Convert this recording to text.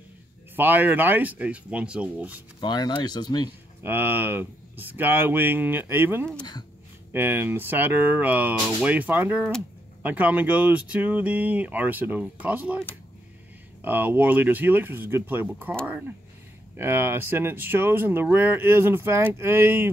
Fire and Ice. Ace, one syllables. Fire and Ice, that's me. Skywing Avon and Satyr Wayfinder. Uncommon goes to the Artisan of Kozilek. War Leader's Helix, which is a good playable card. Ascendant's Chosen. The rare is, in fact, a